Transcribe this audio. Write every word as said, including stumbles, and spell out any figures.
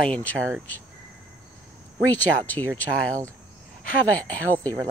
In church. Reach out to your child. Have a healthy relationship.